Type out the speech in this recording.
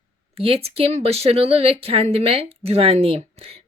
Yetkin, başarılı ve kendime güvenliyim.